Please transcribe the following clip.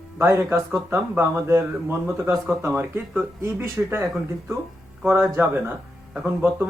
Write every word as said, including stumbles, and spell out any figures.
বাইরে কাজ করতাম বা আমাদের মন মতো কাজ করতাম আর কি। তো এই বিষয়টা এখন কিন্তু করা যাবে না। এখন বর্তমান।